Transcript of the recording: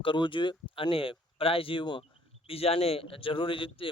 કરવું જોઈએ અને પ્રાય જીવ બીજાને જરૂરી રીતે.